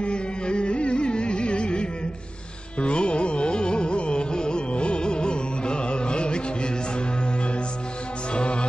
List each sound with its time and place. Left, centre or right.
0.0 s music: left
2.8 s carnatic music: left
8.4 s music: left